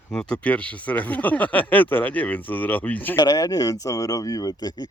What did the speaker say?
No to pierwsze srebro. Teraz nie wiem, co zrobić. Teraz ja nie wiem, co my robimy, ty.